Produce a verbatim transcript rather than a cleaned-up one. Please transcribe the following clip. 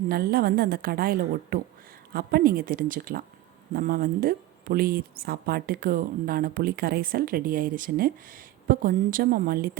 நல்லா வந்து அந்த கடாயில் ஒட்டும். அப்போ நீங்கள் தெரிஞ்சுக்கலாம் நம்ம வந்து புளி சாப்பாட்டுக்கு உண்டான புளி கரைசல் ரெடி ஆயிருச்சுன்னு. இப்போ கொஞ்சமாக மல்லி.